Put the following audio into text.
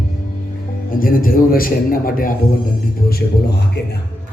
અને જેને જરૂર હશે એમના માટે આ ભવન બંધિત હશે. બોલો હા કે ના?